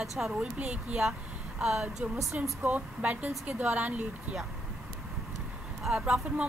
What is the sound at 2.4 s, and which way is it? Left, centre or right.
Speech, right.